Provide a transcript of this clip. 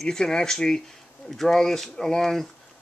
You can actually draw this along.